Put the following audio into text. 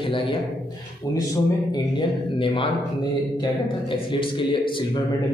खेला गया। 1900 में इंडियन नेमान ने क्या किया था, एथलीट्स के लिए सिल्वर मेडल।